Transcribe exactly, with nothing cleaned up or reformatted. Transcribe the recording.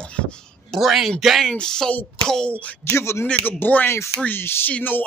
Brain game so cold, give a nigga brain freeze. She know.